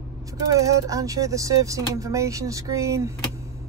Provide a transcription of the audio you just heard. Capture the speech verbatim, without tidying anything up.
So go ahead and show the servicing information screen.